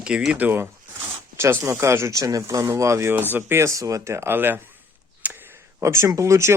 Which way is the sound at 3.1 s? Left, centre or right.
Right.